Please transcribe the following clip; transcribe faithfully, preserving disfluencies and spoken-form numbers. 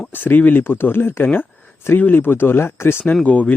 ஸ்ரீவில்லிபுத்தூரில் இருக்குங்க. ஸ்ரீவில்லிபுத்தூரில் கிருஷ்ணன் கோவில்.